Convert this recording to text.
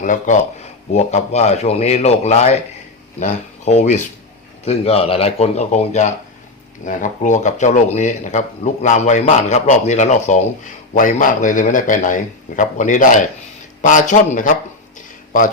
แล้วก็บวกกับว่าช่วงนี้โรคร้ายนะโควิด ซึ่งก็หลายๆคนก็คงจะนะครับกลัวกับเจ้าโรคนี้นะครับลุกลามไวมากนะครับ รอบนี้และรอบสองไวมากเลยเลยไม่ได้ไปไหนนะครับ วันนี้ได้ปลาช่อนนะครับ ปลา